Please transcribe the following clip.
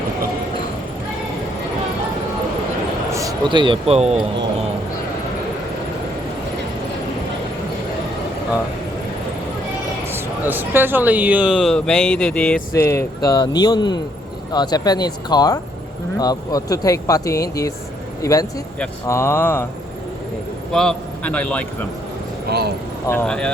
어, 되게 예뻐요. 어. Especially you made this the neon Japanese car to take part in this event. Yes. 아. Well, and I like them. 어.